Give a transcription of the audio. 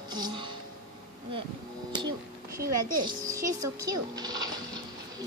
She read this. She's so cute.